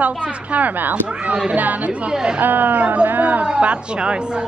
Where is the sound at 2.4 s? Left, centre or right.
Right.